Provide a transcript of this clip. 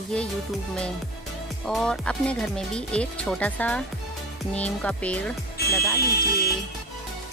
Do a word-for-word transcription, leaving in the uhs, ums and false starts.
ये यूट्यूब में, और अपने घर में भी एक छोटा सा नीम का पेड़ लगा लीजिए।